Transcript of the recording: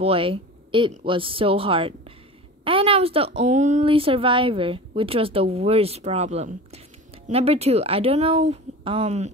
Boy, it was so hard. And I was the only survivor, which was the worst problem. Number two, I don't know.